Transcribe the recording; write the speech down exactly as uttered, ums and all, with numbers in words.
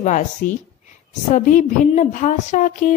वासी सभी भिन्न भाषा के।